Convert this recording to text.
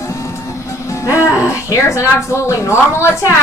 Here's an absolutely normal attack.